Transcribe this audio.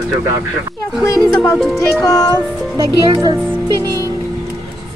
Our plane is about to take off. The gears are spinning.